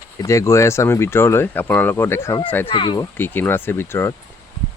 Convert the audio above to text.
এতিয়া গৈ আছোঁ আমি ভিতৰলৈ, আপোনালোকক দেখাম, চাই থাকিব কি কিনো আছে ভিতৰত।